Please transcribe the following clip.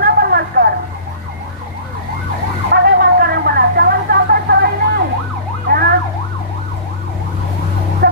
Gunakan masker. Pakai masker yang benar. Jangan sampai setelah ini, ya.